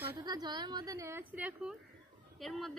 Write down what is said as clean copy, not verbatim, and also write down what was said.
কতটা জলের মধ্যে নেমেছি দেখুন, এর মধ্যে।